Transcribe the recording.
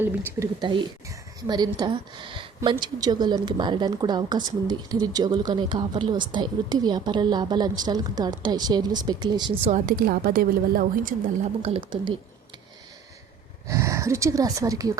మించి పెరుగుతాయి. మరింత మంచి ఉద్యోగాల్లోనికి మారడానికి కూడా అవకాశం ఉంది. నిరుద్యోగులకు అనేక ఆఫర్లు వస్తాయి. వృత్తి వ్యాపారాల లాభాలు అంచనాలకు దాటుతాయి. షేర్లు, స్పెక్యులేషన్స్, ఆర్థిక లావాదేవీల వల్ల ఊహించిన ధనలాభం కలుగుతుంది. వృశ్చిక రాశి వారికి.